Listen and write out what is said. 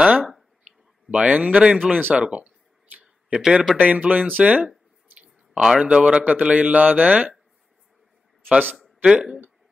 பயங்கர இன்ஃப்ளூயன்ஸா இருக்கும். எப்பேற்பட்ட இன்ஃப்ளூயன்ஸு? ஆழ்ந்த உறக்கத்துல இல்லாத ஃபர்ஸ்ட்.